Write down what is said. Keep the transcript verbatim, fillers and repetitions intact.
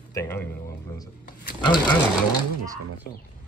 Dang, I don't even know what I'm doing. I don't, I don't even know what I'm doing this myself.